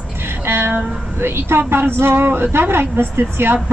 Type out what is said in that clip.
I to bardzo dobra inwestycja,